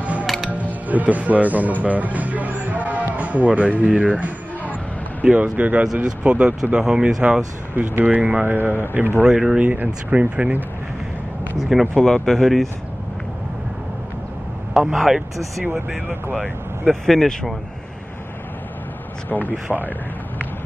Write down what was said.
With the flag on the back. What a heater. Yo, what's good, guys? I just pulled up to the homie's house who's doing my embroidery and screen printing. He's gonna pull out the hoodies. I'm hyped to see what they look like. The finished one. It's gonna be fire.